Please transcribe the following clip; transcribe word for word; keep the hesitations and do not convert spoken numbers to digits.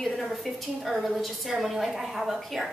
The number fifteenth or a religious ceremony like I have up here.